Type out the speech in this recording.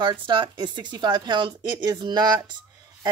Cardstock is 65 pounds. It is not